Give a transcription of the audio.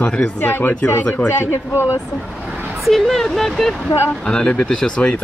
Смотри, захватила, захватила. Тянет волосы. Сильно, однако. Да. Она любит еще свои.